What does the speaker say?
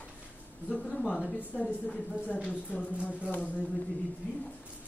Зокрема, на підставі статті 20 сторони мають право заявити відвід.